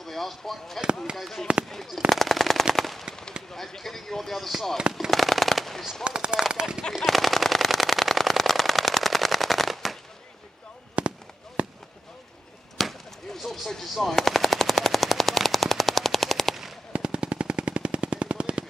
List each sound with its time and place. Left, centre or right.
0.0 s speech: centre
2.7 s machine gun: centre
3.5 s speech: centre
5.1 s machine gun: centre
6.0 s speech: right
6.8 s machine gun: centre
11.0 s fireworks: right
12.7 s machine gun: centre
16.9 s machine gun: right